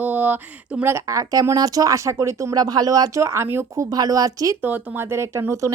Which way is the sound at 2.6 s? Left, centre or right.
Right.